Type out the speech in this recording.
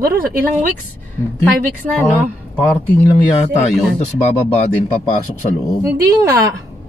Siguro ilang weeks? Hindi. 5 weeks na, no? Parking lang yata yun. Tapos bababa din, papasok sa loob. Hindi nga.